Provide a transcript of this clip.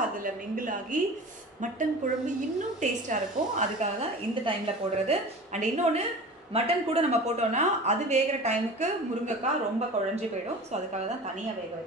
அதில் மிங்கிள் ஆகி மட்டன் குழம்பு இன்னும் டேஸ்ட்டாக இருக்கும். அதுக்காக தான் இந்த டைமில் போடுறது. அண்ட் இன்னொன்று, மட்டன் கூட நம்ம போட்டோம்னா அது வேகிற டைமுக்கு முருங்கைக்காய் ரொம்ப குழஞ்சி போயிடும். ஸோ அதுக்காக தான் தனியாக வேக.